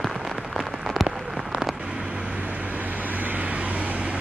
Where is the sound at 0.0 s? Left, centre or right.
Centre.